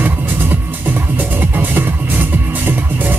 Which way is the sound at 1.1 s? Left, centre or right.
Right.